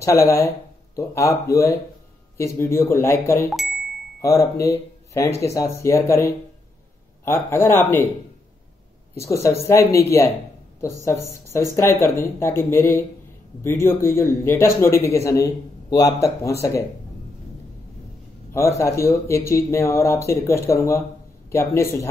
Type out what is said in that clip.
अच्छा लगा है तो आप जो है इस वीडियो को लाइक करें और अपने फ्रेंड्स के साथ शेयर करें। और अगर आपने इसको सब्सक्राइब नहीं किया है तो सब्सक्राइब कर दें ताकि मेरे वीडियो की जो लेटेस्ट नोटिफिकेशन है वो आप तक पहुंच सके। और साथियों, एक चीज़ मैं और आपसे रिक्वेस्ट करूंगा कि अपने सुझाव।